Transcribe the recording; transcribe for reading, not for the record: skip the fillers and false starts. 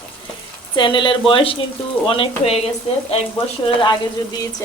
চ্যানেলের বয়স কিন্তু অনেক হয়ে গেছে। এক বছরের আগে যদি